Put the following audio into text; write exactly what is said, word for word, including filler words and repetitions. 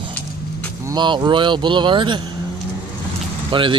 Mount Royal Boulevard. One of the